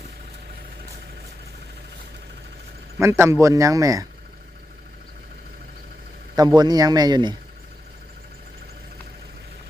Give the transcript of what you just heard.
มันตำบลหยังแม่ ตำบลนี่ยังแม่อยู่นี่